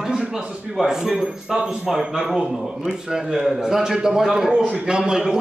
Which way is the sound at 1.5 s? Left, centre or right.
Centre.